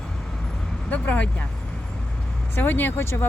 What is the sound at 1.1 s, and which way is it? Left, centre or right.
Speech, left.